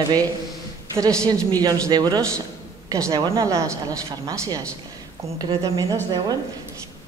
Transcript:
Gairebé 300 milions d'euros que es deuen a les farmàcies. Concretament es deuen